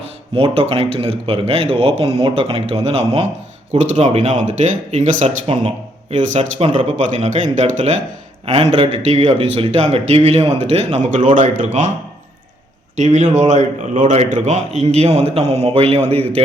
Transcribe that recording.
Moto கனெக்ட்னு இருக்கு பாருங்கள். இந்த open Moto connect வந்து நம்ம கொடுத்துட்டோம் அப்படின்னா வந்துட்டு இங்கே சர்ச் பண்ணோம். இதை சர்ச் பண்ணுறப்ப பார்த்தீங்கன்னாக்கா இந்த இடத்துல ஆண்ட்ராய்டு டிவி அப்படின்னு சொல்லிட்டு அங்கே டிவிலையும் வந்துட்டு நமக்கு லோட் ஆகிட்டு இருக்கோம். டிவிலையும் லோட் ஆகிட்டு இருக்கோம். இங்கேயும் வந்துட்டு நம்ம மொபைல்லையும் வந்து இது.